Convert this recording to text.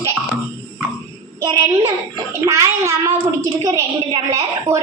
ரெண்டு, நான் எங்கள் அம்மா குடிக்கிறதுக்கு 2 டம்ளர், ஒரு.